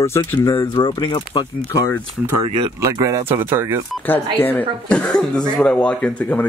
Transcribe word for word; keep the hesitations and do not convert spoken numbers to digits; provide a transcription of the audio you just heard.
We're such nerds. We're opening up fucking cards from Target, like right outside of Target. God damn it. This is what I walk into coming to